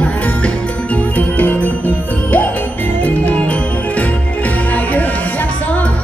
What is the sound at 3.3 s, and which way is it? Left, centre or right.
Music, left.